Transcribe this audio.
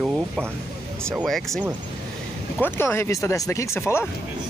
Opa, esse é o X, hein, mano? E quanto que é uma revista dessa daqui que você falou?